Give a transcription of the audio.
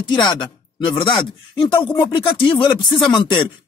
Retirada. Não é verdade? Então, como aplicativo, ele precisa manter.